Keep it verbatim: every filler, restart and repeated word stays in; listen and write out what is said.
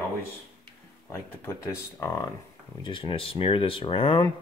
Always like to put this on. We're just gonna smear this around.